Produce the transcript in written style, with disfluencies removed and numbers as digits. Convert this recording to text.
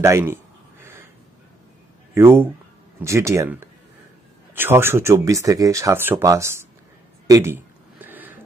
ডাইনি। ইউ জিটিয়ান 624 থেকে 705 এডি।